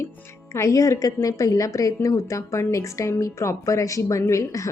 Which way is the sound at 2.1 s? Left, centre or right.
Left.